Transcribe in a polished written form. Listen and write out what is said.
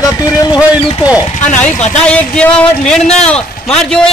જતું રહેલું હોય એનું તો. અને આવી બધા એક જેવા હોત મેળ ના આવે. માર જેવો.